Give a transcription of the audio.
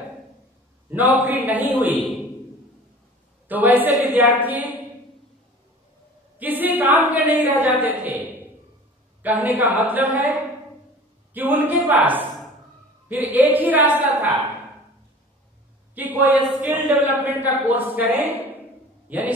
नौकरी नहीं हुई तो वैसे विद्यार्थी किसी काम के नहीं रह जाते थे। कहने का मतलब है कि उनके पास फिर एक ही रास्ता था कि कोई स्किल डेवलपमेंट का कोर्स करें, यानी।